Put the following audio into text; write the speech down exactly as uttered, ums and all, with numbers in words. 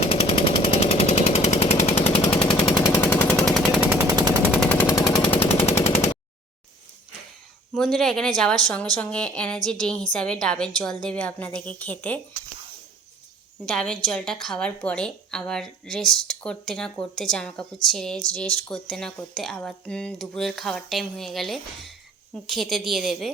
বন্ধুরা, এখানে যাওয়ার সঙ্গে সঙ্গে এনার্জি ড্রিঙ্ক হিসাবে ডাবের জল দেবে আপনাদেরকে খেতে। ডাবের জলটা খাওয়ার পরে আবার রেস্ট করতে না করতে, জামা কাপড় ছেড়ে রেস্ট করতে না করতে আবার দুপুরের খাওয়ার টাইম হয়ে গেলে খেতে দিয়ে দেবে।